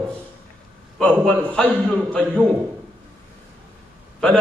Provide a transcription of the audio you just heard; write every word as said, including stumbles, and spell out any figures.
فهو الحي القيوم.